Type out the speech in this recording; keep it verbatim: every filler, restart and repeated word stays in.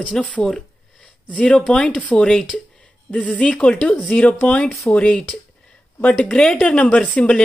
போச்சுன்னா four zero point four eight this is equal to zero point four eight but greater number symbol.